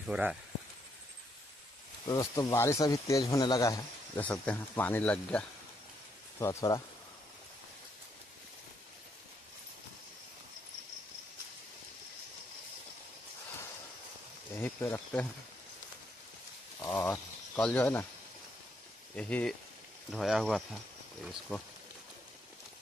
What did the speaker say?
हो रहा है। तो दोस्तों बारिश अभी तेज़ होने लगा है, देख सकते हैं पानी लग गया थोड़ा थोड़ा। यहीं पे रखते हैं। और कल जो है ना यही ढोया हुआ था, तो इसको।